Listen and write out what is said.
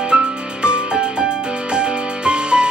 (no speech)